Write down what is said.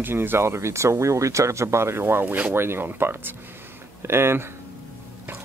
Engine is out of it, so we'll recharge the battery while we're waiting on parts. And